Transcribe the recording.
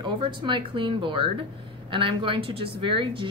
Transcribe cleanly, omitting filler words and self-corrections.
Over to my clean board, and I'm going to just very